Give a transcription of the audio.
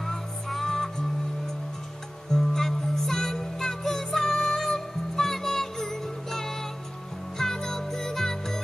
さん。たくさんたくさん種産んで家族が。